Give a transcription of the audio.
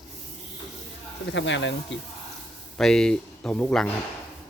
ไปทำงานอะไรน้องกี ไปถมลูกลังครับ